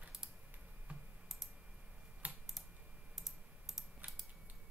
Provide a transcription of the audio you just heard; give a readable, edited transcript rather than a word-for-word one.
(no speech)